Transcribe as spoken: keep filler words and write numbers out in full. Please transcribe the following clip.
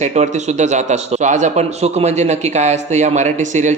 सेटवरती सुद्धा जात असतो. सो आज आपण सुख म्हणजे नक्की काय असतं या मराठी सिरियल.